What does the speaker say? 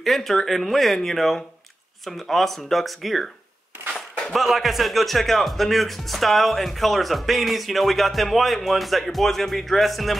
Enter and win, you know, some awesome Dux gear. But like I said, go check out the new style and colors of beanies. You know, we got them white ones that your boy's gonna be dressing them.